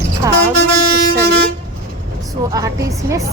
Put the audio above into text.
కాదు అనిపిస్తుంది. సో ఆర్టీసీనే.